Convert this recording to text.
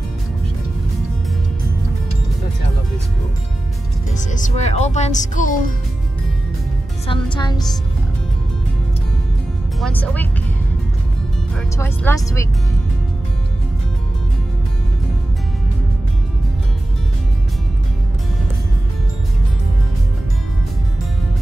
That's our lovely school. This is where Oban School. Sometimes once a week or twice last week.